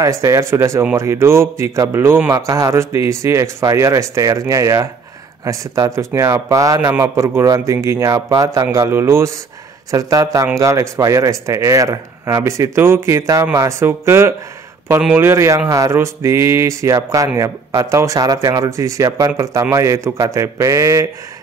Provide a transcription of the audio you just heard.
STR sudah seumur hidup. Jika belum, maka harus diisi expire STR-nya ya. Nah, statusnya apa, nama perguruan tingginya apa, tanggal lulus, serta tanggal expire STR. Nah, habis itu kita masuk ke formulir yang harus disiapkan ya, atau syarat yang harus disiapkan. Pertama yaitu KTP.